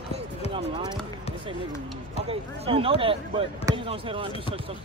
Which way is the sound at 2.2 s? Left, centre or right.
Right.